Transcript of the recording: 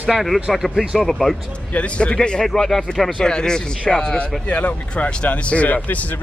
Standard looks like a piece of a boat. Yeah, this you have to get your head right down to the camera so you can hear us and shout at us. But yeah, let me crouch down. This is a